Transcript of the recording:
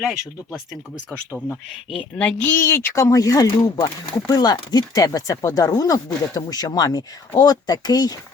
Купляєш одну пластинку безкоштовно. І Надієчка моя люба купила від тебе, це подарунок буде, тому що мамі от такий.